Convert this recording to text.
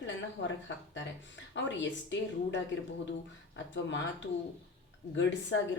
ಹೊರಗೆ ಹಾಕ್ತಾರೆ. ಅವ್ರು ಎಷ್ಟೇ ರೂಡಾಗಿರಬಹುದು ಅಥವಾ ಮಾತು ಗಡ್ಸಾಗಿರ್.